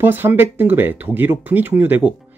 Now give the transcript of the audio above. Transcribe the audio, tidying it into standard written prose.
슈퍼 300등급의 독일 오픈이 종료되고